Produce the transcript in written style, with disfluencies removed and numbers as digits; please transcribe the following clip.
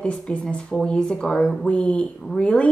This business 4 years ago, we really